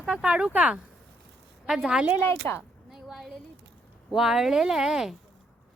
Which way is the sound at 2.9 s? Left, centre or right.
Centre.